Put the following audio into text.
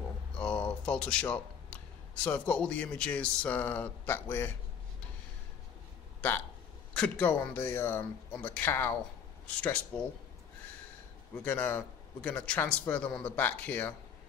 or Photoshop. So I've got all the images that could go on the cow stress ball. We're gonna transfer them on the back here.